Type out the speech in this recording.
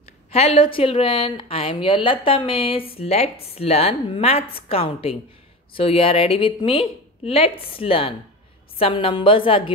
Hello children, I am your Lata Miss. Let's learn maths counting. So you are ready with me? Let's learn. Some numbers are given.